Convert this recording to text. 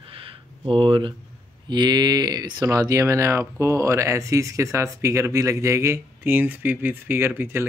और ये सुना दिया मैंने आपको। और ऐसी इसके साथ स्पीकर भी लग जाएंगे, 3 स्पीकर पीछे।